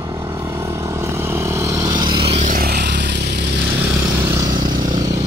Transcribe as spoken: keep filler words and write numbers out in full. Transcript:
(no speech)